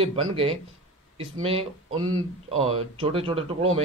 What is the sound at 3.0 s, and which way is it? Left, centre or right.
Speech, centre.